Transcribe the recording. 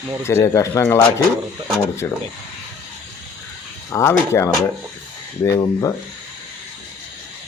ചെറിയ കഷ്ണങ്ങളാക്കി മുറിച്ചിടും. ആവിക്കാണത് വേവുന്നത്.